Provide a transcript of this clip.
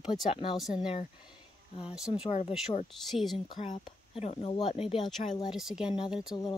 Put something else in there, some sort of a short season crop. I don't know what. Maybe I'll try lettuce again now that it's a little